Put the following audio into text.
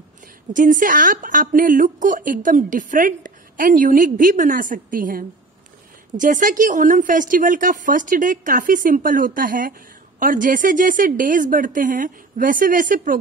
जिनसे आप अपने लुक को एकदम different and unique भी बना सकती हैं। जैसा कि ओणम फेस्टिवल का फर्स्ट डे काफी सिंपल होता है और जैसे जैसे डेज बढ़ते हैं वैसे वैसे।